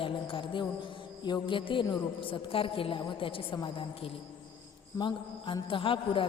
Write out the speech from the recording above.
अलंकार देऊन योग्यतेनुरूप सत्कार केला व त्याचे समाधान केले. मग अंतःपुरात.